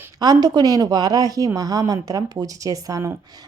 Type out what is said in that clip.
అందుకు నేను వారాహి మహామంత్రం పూజ చేస్తాను.